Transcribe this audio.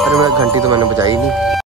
अरे मैं घंटी तो मैंने बजाई नहीं।